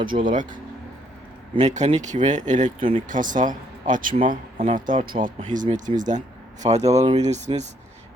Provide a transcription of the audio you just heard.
Olarak mekanik ve elektronik kasa açma, anahtar çoğaltma hizmetimizden faydalanabilirsiniz.